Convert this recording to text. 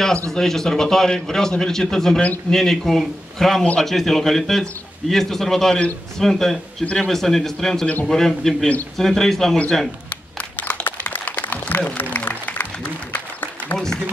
Astăzi aici o sărbătoare, vreau să felicit toți zâmbrănenii cu hramul acestei localități. Este o sărbătoare sfântă și trebuie să ne distrăm, să ne bucurăm din plin. Să ne trăiți la mulți ani! Mulțumesc, domnule președinte. Mult.